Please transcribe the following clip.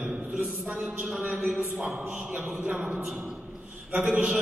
Które zostanie odczytane jako jego słabość, jako wygrana Putina. Dlatego, że